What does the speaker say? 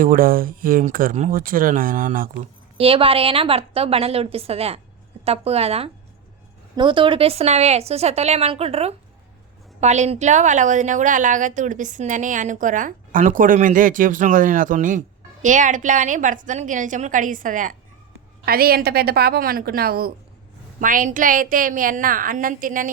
దేవుడా, ఏం కర్మ వచ్చారా నాయనా నాకు. ఏ భార్య అయినా భర్తతో బండలు తుడిపిస్తుందా? తప్పు కదా? నువ్వు తుడిపిస్తున్నావే, చూసేతోలేమనుకుంటారు? వాళ్ళ ఇంట్లో వాళ్ళ వదిన కూడా అలాగే తుడిపిస్తుందని అనుకోరా? అనుకోవడం ఏందే, చేపిస్తున్నావు కదా నేను అతన్ని. ఏ అడపిలా అని భర్తతో గిన్నెల చెంబులు కడిగిస్తుందా? అది ఎంత పెద్ద పాపం అనుకున్నావు? మా ఇంట్లో అయితే మీ అన్న అన్నం తినని.